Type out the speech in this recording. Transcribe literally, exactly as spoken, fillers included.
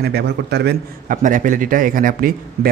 ব্যবহার করতে পারবেন। আপনার অ্যাপেল আইডিটা এখানে আপনি।